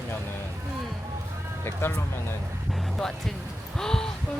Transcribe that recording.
면은 100달러면은 같은.